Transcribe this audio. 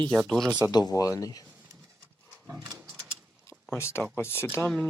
Я дуже задоволений. Ось так от сюди мені.